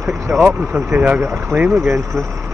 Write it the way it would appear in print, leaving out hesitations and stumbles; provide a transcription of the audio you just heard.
Picks it up and sometimes I got a claim against me.